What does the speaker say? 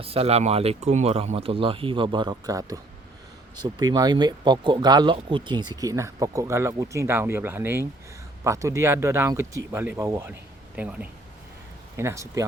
Assalamualaikum warahmatullahi wabarakatuh. Supi mari mek pokok galak kucing sikit nah. Pokok galak kucing daun dia belah ni. Lepas tu dia ada daun kecil balik bawah ni. Tengok ni. Ni nah Supi.